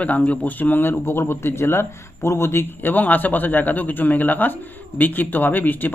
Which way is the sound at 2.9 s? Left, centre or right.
Left.